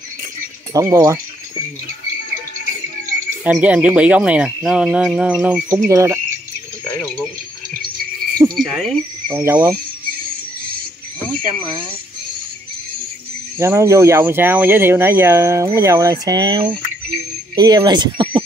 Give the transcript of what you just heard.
Phóng vô hả? Em chuẩn bị cái ống này nè, nó phúng cho đó đó. Chảy đâu phúng. Không chảy. Còn dầu không? Không trăm mà. Cho nó vô dầu làm sao mà giới thiệu nãy giờ không có dầu là sao? Ý em là sao?